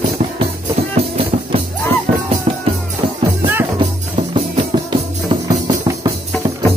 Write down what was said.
(no speech)